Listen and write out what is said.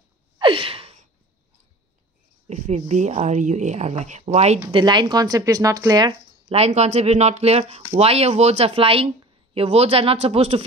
February. Why the line concept is not clear? Line concept is not clear. Why your words are flying? Your words are not supposed to.